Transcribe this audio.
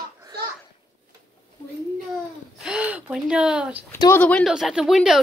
Windows. Windows. Throw the windows at the window.